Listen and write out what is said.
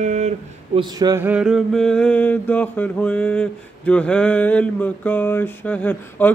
उस शहर में दाखिल हुए जो है इल्म का शहर।